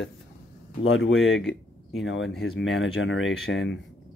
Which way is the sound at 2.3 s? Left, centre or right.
Centre.